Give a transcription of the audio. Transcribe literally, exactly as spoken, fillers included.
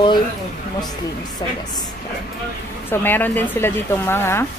All Muslims. So, yes. So, meron din sila dito mga